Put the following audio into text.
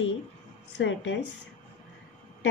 Sweaters.